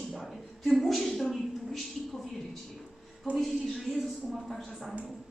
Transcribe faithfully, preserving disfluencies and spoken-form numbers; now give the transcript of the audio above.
Daje. Ty musisz do niej pójść i powiedzieć jej. Powiedzieć jej, że Jezus umarł także za nią.